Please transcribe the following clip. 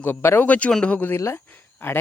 ಗೊಬ್ಬರವೂ ಕೊಚ್ಚಿಕೊಂಡು ಹೋಗುವುದಿಲ್ಲ.